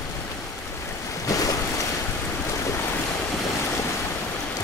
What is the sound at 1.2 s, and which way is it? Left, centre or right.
Waves, left.